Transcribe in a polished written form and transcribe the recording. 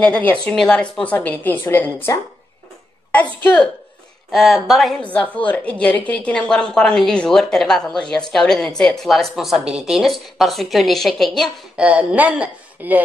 Ad yassumer la responsabilité-ines ula d netta? Est-ce que Brahim Zafour i d-yerrekrutin amur ameqqran n les joueurs n terbaɛt n la JSK, ula d netta yeṭṭef la responsabilité-ines, parce que l'échec-agi, même